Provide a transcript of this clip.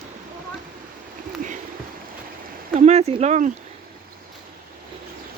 เอามาสิลอง